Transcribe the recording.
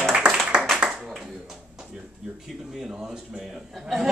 You're keeping me an honest man.